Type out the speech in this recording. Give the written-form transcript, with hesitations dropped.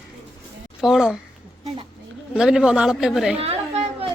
പോണോ? എന്നാ പിന്നെ നാളെ പോയ പോരെ.